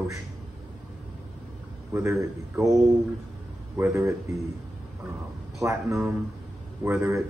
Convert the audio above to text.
Ocean. Whether it be gold, whether it be platinum, whether it